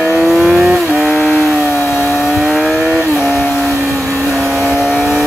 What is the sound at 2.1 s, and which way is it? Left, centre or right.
Vehicle, centre.